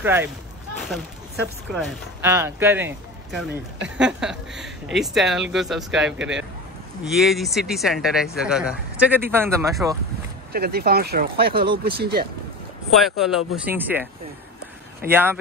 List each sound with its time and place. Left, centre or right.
0.0 s speech: centre
2.2 s speech: centre
10.5 s speech: right
12.9 s speech: centre
15.0 s speech: centre